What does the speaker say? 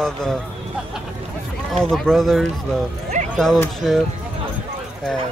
All the brothers, the fellowship at